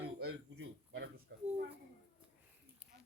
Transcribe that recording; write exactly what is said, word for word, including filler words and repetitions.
এই বুঝু বাড়া।